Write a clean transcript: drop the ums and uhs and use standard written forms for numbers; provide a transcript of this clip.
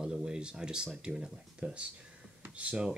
Other ways. I just like doing it like this. So.